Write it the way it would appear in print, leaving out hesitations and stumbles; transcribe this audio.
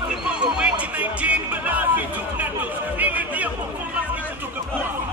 2019 Balaa Nando ili pia kutoka kwa.